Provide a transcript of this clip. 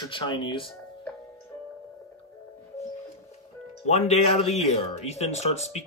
Chinese. One day out of the year, Ethan starts speaking.